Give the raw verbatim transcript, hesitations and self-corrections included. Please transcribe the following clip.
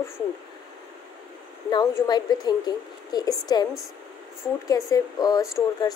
Food. Now you might be thinking कि stems food कैसे store कर।